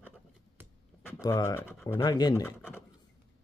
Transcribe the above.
But we're not getting it.